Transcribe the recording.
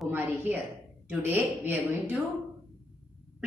Kumari here. Today we are going to